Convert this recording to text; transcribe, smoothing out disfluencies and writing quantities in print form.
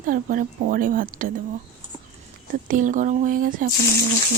তারপরে পরে ভাতটা দেবো। তো তেল গরম হয়ে গেছে, এখন দেবো।